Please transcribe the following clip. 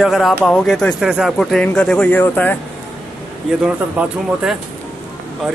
अगर आप आओगे तो इस तरह से आपको ट्रेन का देखो ये होता है, ये दोनों तरफ बाथरूम होते हैं। और